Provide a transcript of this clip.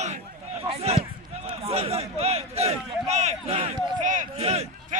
7, 8, 9, 10.